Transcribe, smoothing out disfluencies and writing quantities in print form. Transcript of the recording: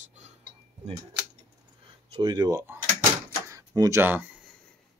ね。それでは、もーちゃん。